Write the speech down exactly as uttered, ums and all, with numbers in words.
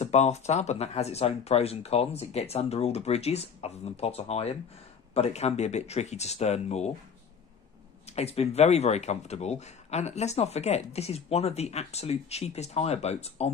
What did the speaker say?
A bathtub, and that has its own pros and cons. It gets under all the bridges, other than Potter Heigham, but it can be a bit tricky to stern moor. It's been very, very comfortable, and let's not forget, this is one of the absolute cheapest hire boats on